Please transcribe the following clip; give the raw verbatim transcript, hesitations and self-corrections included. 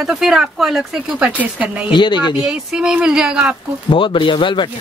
तो फिर आपको अलग से क्यों परचेज करना है? ये देखो आप, ये देखिए जी, ये इसी में ही मिल जाएगा आपको। बहुत बढ़िया वेलवेट।